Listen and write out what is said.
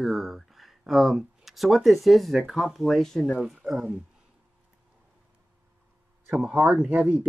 So what this is is a compilation of some hard and heavy